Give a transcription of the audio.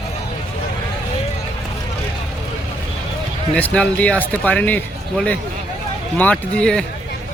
National দিয়ে আসতে পারেনি বলে মাঠ দিয়ে।